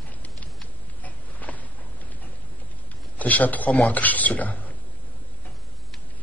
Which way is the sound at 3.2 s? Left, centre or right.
Left.